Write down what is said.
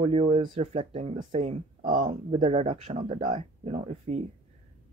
Is reflecting the same with the reduction of the dye. You know, if we